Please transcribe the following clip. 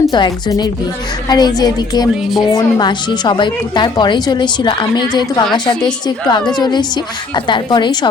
তো একজনের বিয়ে। আর এই যে এদিকে বোন, মাসি সবাই তারপরেই চলে এসেছিলো। আমি যেহেতু কাকার সাথে এসেছি, একটু আগে চলে এসেছি। আর তারপরেই।